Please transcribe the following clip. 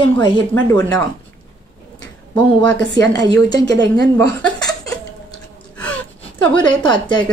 จั่งข้อยเฮ็ดมาโดนแล้ว บ่ฮู้ว่าเกษียณอายุจั่งจะได้เงินบ่ ถ้าผู้ใดถอดใจก็